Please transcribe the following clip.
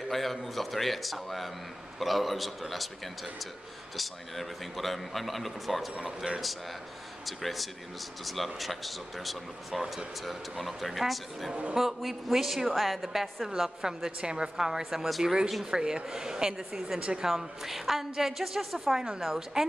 I haven't moved up there yet, so but I was up there last weekend to sign and everything. But I'm looking forward to going up there. It's a great city and there's a lot of attractions up there, so I'm looking forward to going up there and getting settled in. Well, we wish you the best of luck from the Chamber of Commerce, and we'll be rooting for you in the season to come. And just a final note.